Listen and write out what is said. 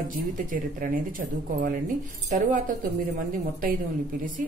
జీవిత చరిత్ర అనేది చదువుకోవాలండి. తరువాత 9 మంది ముత్తైదువులు పిలిచి.